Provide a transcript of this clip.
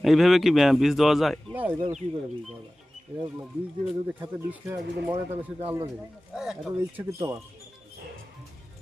এইভাবে কি বীজ দেওয়া যায়? না, এইভাবে কী করে বীজ দেওয়া যায়? এবার বীজ দিলে যদি খেতে বিষ খেয়ে যদি মরে তাহলে সেটা আলাদা জিনিস, এটা তো ইচ্ছাকৃত মাছ।